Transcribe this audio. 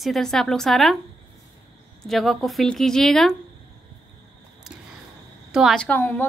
इसी तरह से आप लोग सारा जगह को फिल कीजिएगा। तो आज का होमवर्क।